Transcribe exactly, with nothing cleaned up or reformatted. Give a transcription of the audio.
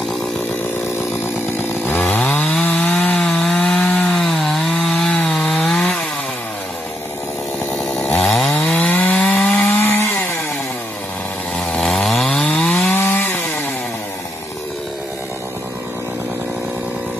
(no speech)